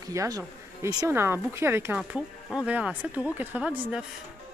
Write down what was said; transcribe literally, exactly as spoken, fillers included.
Coquillage. Et ici, on a un bouquet avec un pot en verre à sept euros quatre-vingt-dix-neuf.